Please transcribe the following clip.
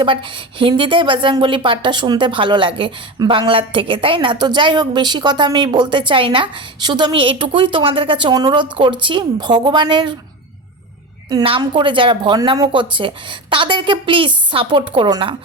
But হিন্দিতেই Bajrangbali পাঠটা শুনতে ভালো লাগে বাংলার থেকে, তাই না? তো যাই হোক, বেশি কথা আমি বলতে চাই না, শুধু আমি এটুকুই তোমাদের কাছে অনুরোধ করছি, ভগবানের নাম করে যারা ভণ্ডামো করছে তাদেরকে প্লিজ সাপোর্ট করো না।